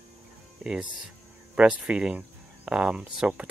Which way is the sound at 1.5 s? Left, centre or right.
Right.